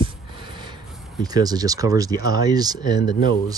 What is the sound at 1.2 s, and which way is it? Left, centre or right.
Speech, centre.